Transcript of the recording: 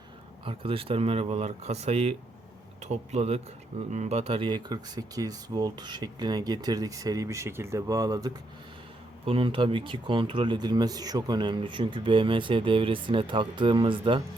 Arkadaşlar merhabalar. Kasayı topladık. Bataryayı 48 volt şekline getirdik. Seri bir şekilde bağladık. Bunun tabii ki kontrol edilmesi çok önemli. Çünkü BMS devresine taktığımızda